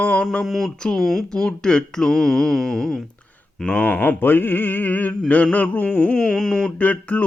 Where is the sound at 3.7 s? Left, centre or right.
Left.